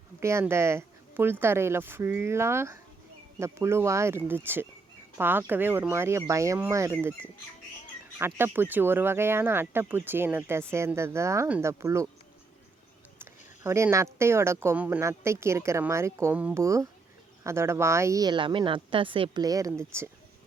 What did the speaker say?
அப்படியே அந்த புல் தரையில் ஃபுல்லாக இந்த புழுவாக இருந்துச்சு. பார்க்கவே ஒரு மாதிரியா பயமாக இருந்துச்சு. அட்டைப்பூச்சி, ஒரு வகையான அட்டைப்பூச்சி இனத்தை சேர்ந்தது தான் இந்த புழு. அப்படியே நத்தையோட கொம்பு, நத்தைக்கு இருக்கிற மாதிரி கொம்பு, அதோட வாய் எல்லாமே நத்தை ஷேப்லேயே இருந்துச்சு.